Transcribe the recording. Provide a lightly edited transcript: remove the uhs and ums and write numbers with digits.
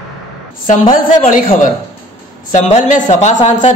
संभल से बड़ी खबर। संभल में सपा सांसद।